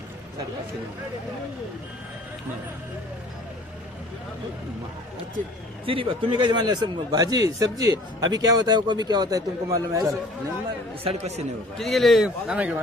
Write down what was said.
550 नहीं होगा। नहीं। अच्छे सीधी बात, तुम्ही कैसे मान लिया भाजी सब्जी अभी क्या होता है, कभी क्या होता है, तुमको मालूम है। नहीं, 550 नहीं होगा। किती गेले?